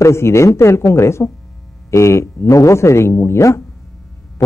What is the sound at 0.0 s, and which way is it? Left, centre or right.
A man's voice, left.